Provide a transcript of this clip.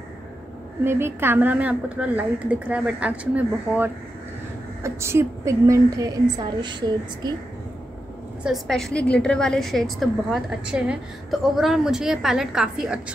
May be camera में आपको थोड़ा लाइट दिख रहा है, बट एक्चुअल में बहुत अच्छी पिगमेंट है इन सारे शेड्स की। So specially glitter वाले शेड्स तो बहुत अच्छे हैं। तो ओवरऑल मुझे ये पैलेट काफ़ी अच्छा।